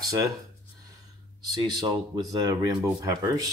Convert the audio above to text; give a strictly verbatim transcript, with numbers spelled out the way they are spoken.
Sea salt with uh, rainbow peppers.